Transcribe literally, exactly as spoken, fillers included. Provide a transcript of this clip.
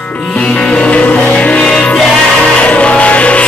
You and your dad.